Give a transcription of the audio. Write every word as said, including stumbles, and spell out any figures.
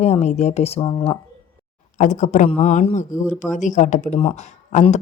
அமைதியாக பேசுவாங்களாம். அதுக்கப்புறமா ஆன்மாவுக்கு ஒரு பாதை காட்டப்படுமா. அந்த.